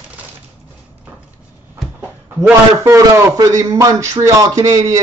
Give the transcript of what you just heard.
Wire photo for the Montreal Canadiens.